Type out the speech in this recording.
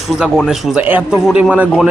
পূজা, গণেশ পূজা, এত পরিমাণে গণেশ।